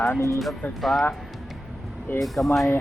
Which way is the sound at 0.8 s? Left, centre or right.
Centre.